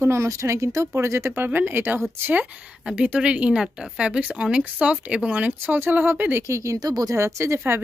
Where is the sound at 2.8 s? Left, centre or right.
Centre.